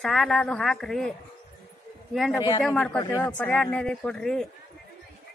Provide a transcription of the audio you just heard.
ಸಾಲ ಅದು ಹಾಕ್ರಿ, ಏನ್ರ ಉದ್ಯೋಗ ಮಾಡ್ಕೋತೇವೆ, ಪರಿಹಾರ ನಿಧಿ ಕೊಡ್ರಿ.